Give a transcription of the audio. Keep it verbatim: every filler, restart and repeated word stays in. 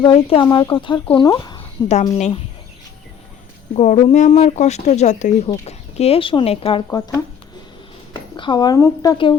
বাড়িতে আমার কথার কোনো দাম নেই। গরমে আমার কষ্ট যতই হোক, কে শোনে কার কথা? খাওয়ার মুখটা কেউ।